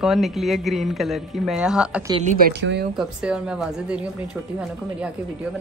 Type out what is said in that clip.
कौन निकली है ग्रीन कलर की। मैं यहाँ अकेली बैठी हुई हूँ कब से और मैं आवाज़ें दे रही हूँ अपनी छोटी बहनों को, मेरी आके वीडियो।